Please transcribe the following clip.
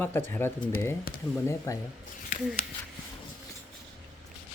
아까 잘하던데 한번 해봐요.